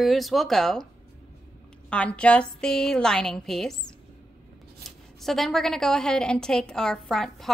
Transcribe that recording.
Will go on just the lining piece. So then we're going to go ahead and take our front